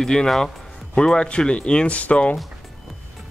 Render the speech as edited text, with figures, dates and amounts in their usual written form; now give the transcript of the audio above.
Do now, we will actually install.